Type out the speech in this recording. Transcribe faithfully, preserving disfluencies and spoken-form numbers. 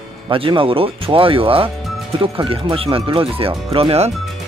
마지막으로 좋아요와 구독하기 한 번씩만 눌러주세요. 그러면.